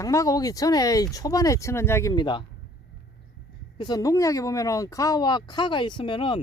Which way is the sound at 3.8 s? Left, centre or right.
Centre.